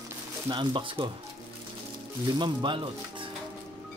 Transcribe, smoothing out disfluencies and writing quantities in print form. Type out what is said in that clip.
Na-unbox ko. Limang balot.